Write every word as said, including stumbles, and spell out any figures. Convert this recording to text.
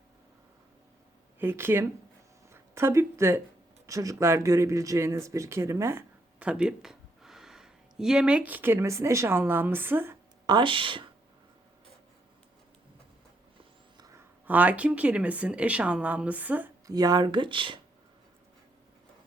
Hekim. Tabip de çocuklar görebileceğiniz bir kelime. Tabip. Yemek kelimesinin eş anlamlısı aş. Hakim kelimesinin eş anlamlısı yargıç.